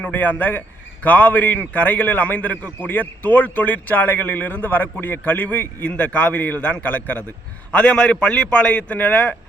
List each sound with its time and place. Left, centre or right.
0.0 s a man's voice: left